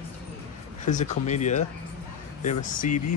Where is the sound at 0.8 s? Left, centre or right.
Left.